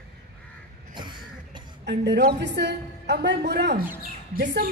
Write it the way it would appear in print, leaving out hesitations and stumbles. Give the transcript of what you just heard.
Under Officer Amar Muram, December.